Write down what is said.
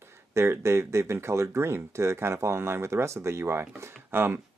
They've been colored green to kind of fall in line with the rest of the UI.